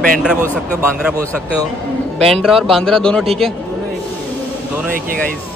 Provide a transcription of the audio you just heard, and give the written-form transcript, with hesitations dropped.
बांद्रा बोल सकते हो, बांद्रा बोल सकते हो। बांद्रा और बांद्रा दोनों ठीक है, दोनों एक ही है गाइस।